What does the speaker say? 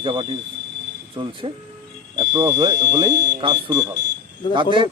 Party চলছে, approval হলেই কাজ শুরু হবে। তাতে।